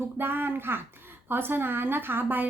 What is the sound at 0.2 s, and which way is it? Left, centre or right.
Speech, right.